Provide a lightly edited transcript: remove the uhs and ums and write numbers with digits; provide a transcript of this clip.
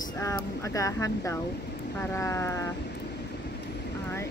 Agahan daw para.